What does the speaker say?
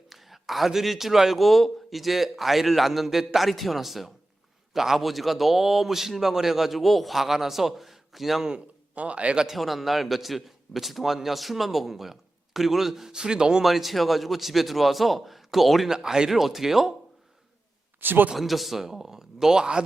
아들일 줄 알고 이제 아이를 낳는데 딸이 태어났어요. 그러니까 아버지가 너무 실망을 해가지고 화가 나서 그냥 애가 태어난 날 며칠 며칠 동안 그냥 술만 먹은 거예요. 그리고는 술이 너무 많이 취해가지고 집에 들어와서 그 어린 아이를 어떻게 해요? 집어 던졌어요. 너 아들.